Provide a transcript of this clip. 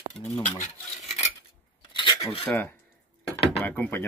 Miren nomás. Ahorita me va a acompañar.